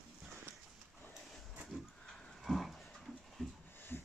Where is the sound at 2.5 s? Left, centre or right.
Centre.